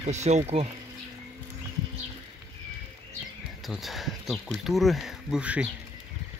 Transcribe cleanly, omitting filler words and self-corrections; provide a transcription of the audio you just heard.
Поселку. Тут дом культуры бывший.